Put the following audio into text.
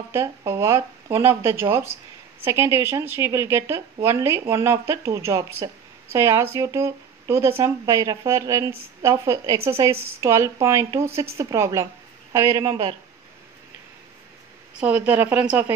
The award one of the jobs. Second division, she will get only one of the two jobs. So I ask you to do the sum by reference of exercise 12.2 sixth problem. Have you remember? So with the reference of